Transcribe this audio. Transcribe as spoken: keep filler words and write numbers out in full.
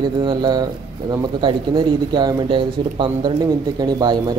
ഇത് നല്ല നമുക്ക് കഴിക്കുന്ന രീതിക്കാകാൻ വേണ്ടി ഏകദേശം ഒരു പന്ത്രണ്ട് മിനിറ്റൊക്കെയാണ് ഈ ഭായിമാർ.